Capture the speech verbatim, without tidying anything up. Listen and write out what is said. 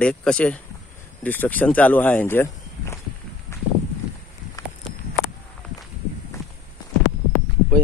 कशें डिस्ट्रक्शन चालू आहा हेंचें.